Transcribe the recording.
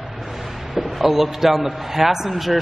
A look down the passenger